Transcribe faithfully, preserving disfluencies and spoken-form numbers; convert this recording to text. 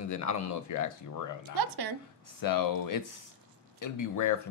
Then I don't know if you're actually real or not. That's fair. So it's it'd be rare for